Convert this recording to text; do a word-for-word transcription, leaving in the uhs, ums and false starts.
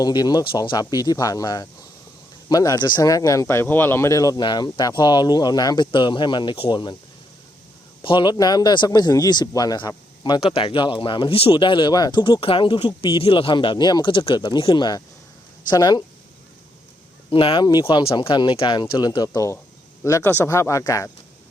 งดินเมื่อสองสามปีที่ผ่านมา มันอาจจะชะงักงานไปเพราะว่าเราไม่ได้รดน้ำแต่พอลุงเอาน้ำไปเติมให้มันในโคนมัน พอรดน้ำได้สักไม่ถึง ยี่สิบ วันนะครับ มันก็แตกยอดออกมา มันพิสูจน์ได้เลยว่าทุกๆ ครั้งทุก ๆ ปีที่เราทำแบบนี้มันก็จะเกิดแบบนี้ขึ้นมา ฉะนั้น น้ำมีความสำคัญในการเจริญเติบโต และก็สภาพอากาศ